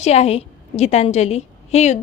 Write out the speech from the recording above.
आहे गीतांजली. हे युद्ध.